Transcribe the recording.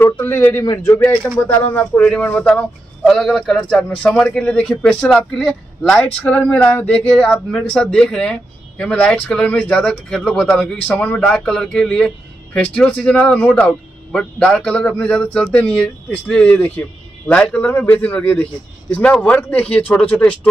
Totally readymade, जो भी item बता रहा हूँ मैं आपको रेडीमेड बता रहा हूँ, अलग अलग कलर चार्ट में। समर के लिए देखिए स्पेशल आपके लिए लाइट्स कलर में लाया हूँ। देखिए आप मेरे साथ देख रहे हैं कि मैं लाइट्स कलर में ज़्यादा कैटलॉग बता रहा हूँ, क्योंकि समर में डार्क कलर के लिए फेस्टिवल सीजन आ रहा no doubt, but dark colour अपने ज़्यादा चलते नहीं है, इसलिए ये देखिए लाइट कलर में बेहतरीन वर्क। ये देखिए इसमें आप वर्क देखिए, छोटे छोटे।